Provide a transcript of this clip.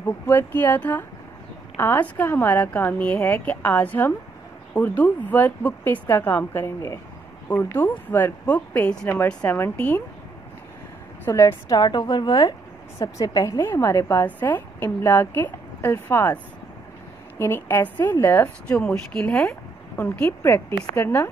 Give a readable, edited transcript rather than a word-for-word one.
Book work किया था। आज का हमारा काम ये है कि आज हम उर्दू वर्कबुक पे इसका काम करेंगे। Urdu workbook page number 17। So let's start our work. सबसे पहले हमारे पास है इमला के अल्फाज, यानी ऐसे लफ्ज़ जो मुश्किल हैं उनकी प्रैक्टिस करना।